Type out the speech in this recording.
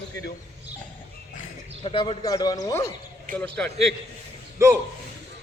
મૂકી દો. ફટાફટ કાઢવાનું હો. ચલો સ્ટાર્ટ. એક, દો.